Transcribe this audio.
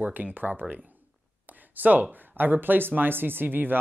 Working properly. So I replaced my CCV